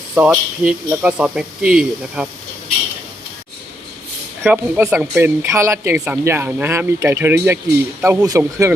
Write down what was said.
ซอสพริก แล้วก็ซอสแม็กกี้นะครับ ครับผมก็สั่งเป็นข้าวราดแกง 3 อย่างนะฮะ มีไก่เทริยากิ เต้าหู้ทรงเครื่อง